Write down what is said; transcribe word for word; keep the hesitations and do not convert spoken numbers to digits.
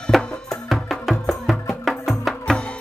(no speech)